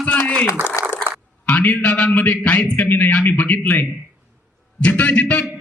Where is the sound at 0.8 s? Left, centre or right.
Left.